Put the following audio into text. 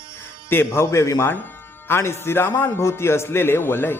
ते भव्य विमान आणि श्रीरामांभोवती असलेले वलय.